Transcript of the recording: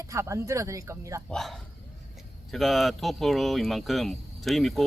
다 만들어 드릴 겁니다. 제가 투어 프로인 만큼 저희 믿고.